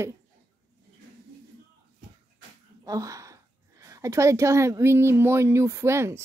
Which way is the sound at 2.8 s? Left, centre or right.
Centre.